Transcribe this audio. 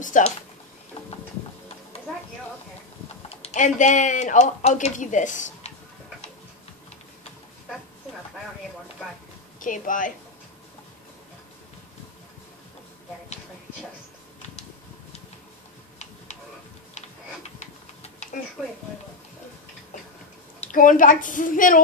Stuff. Is that you? Okay. And then I'll give you this. That's enough. I don't need more. Bye. Okay, bye. Getting for your chest. Wait, wait, wait. Going back to the middle.